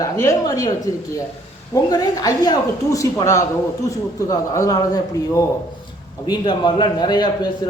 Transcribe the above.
அதே மாதிரியே வச்சுருக்கிய. உங்கள் ரேஞ்ச் ஐயாவுக்கு தூசி படாதோ, தூசி ஒத்துக்காதோ, அதனால தான் எப்படியோ அப்படின்ற மாதிரிலாம் நிறையா பேசுகிற.